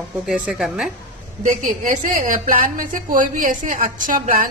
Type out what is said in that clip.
आपको कैसे करना है। देखिए ऐसे प्लान में से कोई भी ऐसे अच्छा ब्रांच।